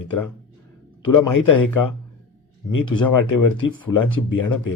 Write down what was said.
मित्रा, तुला माहीत आहे का, मी तुझ्या वाटेवरती फुलांची बियाणं पेरली.